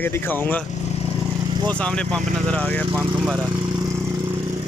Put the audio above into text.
दिखाऊंगा। वो सामने पंप नज़र आ गया, पंप हमारा।